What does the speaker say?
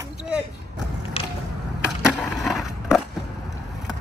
Fish.